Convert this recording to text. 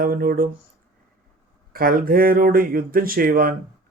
രാജാവിനോടും കൽദയരോടും യുദ്ധം ചെയ്യുവാൻ.